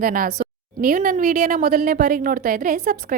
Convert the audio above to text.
So ನೀವು ನನ್ನ ವಿಡಿಯೋನ ಮೊದಲನೇ ಬಾರಿಗೆ ನೋಡ್ತಾ ಇದ್ರೆ ಸಬ್ಸ್ಕ್ರೈಬ್.